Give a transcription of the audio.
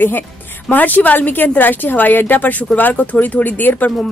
हैं। महर्षि वाल्मीकि अंतर्राष्ट्रीय हवाई अड्डा पर शुक्रवार को थोड़ी थोड़ी देर पर।